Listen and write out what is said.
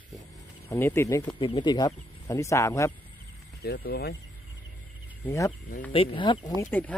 คันนี้ติดไม่ติดไม่ติดครับคันที่3ครับ เจอตัวไหม นี่ครับติดครับคันนี้ติดครับ